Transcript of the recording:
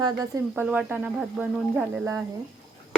साधा सिंपल वाटाणा भात बनवून झालेला आहे.